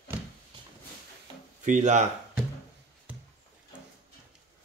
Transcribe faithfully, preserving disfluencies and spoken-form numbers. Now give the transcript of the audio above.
Fila.